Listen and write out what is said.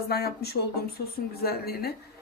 Birazdan yapmış olduğum sosun güzelliğini.